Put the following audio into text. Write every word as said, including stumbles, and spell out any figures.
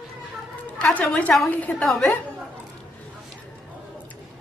কাঁচামরিচ আমাকে খেতে হবে।